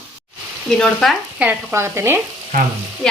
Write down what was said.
ಈಗ ನೋಡಪ್ಪ, ಕ್ಯಾರೆಟ್ ಹಾಕೊಳಕತ್ತೇನೆ. ಹಾಂ ಮಮ್ಮಿ.